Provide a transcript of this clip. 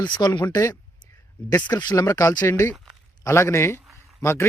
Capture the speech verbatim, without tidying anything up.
తెలుసుకోవాలనుకుంటే description number call చేయండి. అలాగనే మా గ్రీన్.